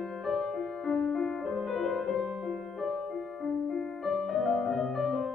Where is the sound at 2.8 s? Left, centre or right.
Centre.